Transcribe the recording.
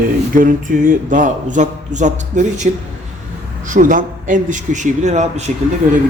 Görüntüyü daha uzattıkları için şuradan en dış köşeyi bile rahat bir şekilde görebiliyorsunuz.